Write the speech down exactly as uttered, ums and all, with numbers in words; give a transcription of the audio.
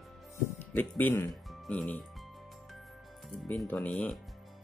ริบบิ้นนี่นี่ ริบบิ้นตัวนี้